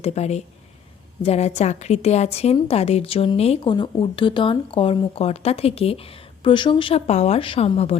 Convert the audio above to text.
পারে। যারা চাকরিতে আছেন তাদের জন্যে কোনো ঊর্ধ্বতন কর্মকর্তা থেকে প্রশংসা পাওয়ার সম্ভাবনা।